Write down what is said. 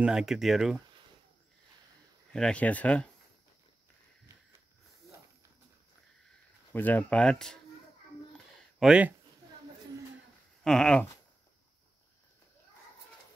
आकृतिहरू राखिया छ। पूजापाठ है।